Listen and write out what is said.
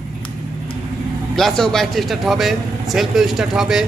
গ্লাসেও বাইকটি স্টার্ট হবে, সেলফেও স্টার্ট হবে।